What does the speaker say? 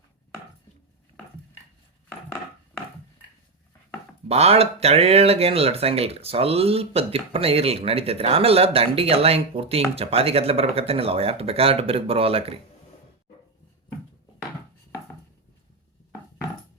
ಭಾಳ ತೆಳ್ಳಗೇನು ಲಟ್ಸಂಗಿಲ್ಲ ರೀ, ಸ್ವಲ್ಪ ದಿಪ್ಪನ ಇರ್ಲಿ ನಡಿತೈತ್ರಿ. ಆಮೇಲೆ ದಂಡಿಗೆಲ್ಲ ಹಿಂಗೆ ಪೂರ್ತಿ ಹಿಂಗೆ ಚಪಾತಿ ಗತ್ಲೆ ಬರ್ಬೇಕತ್ತೇನಿಲ್ಲ, ಅವು ಎಷ್ಟು ಬೇಕಾದಷ್ಟು ಬಿರುಕು ಬರೋವಲ್ಲಕ್ರಿ.